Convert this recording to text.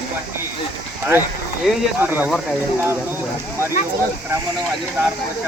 ఏం చేసుకుంటారు ఊరకాయ? మరియు శ్రమను అన్ని.